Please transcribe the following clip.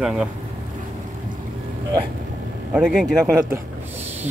さんがあれ元気なくなった。